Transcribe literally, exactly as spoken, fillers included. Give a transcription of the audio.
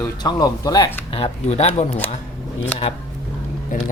ดูช่องลมตัวแรกนะครับ อยู่ด้านบนหัวนี้นะครับ เป็น